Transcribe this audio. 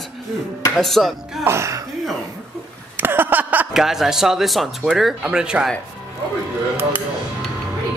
Dude. I suck. God damn. Guys, I saw this on Twitter. I'm gonna try it. Probably good. How are y'all? Pretty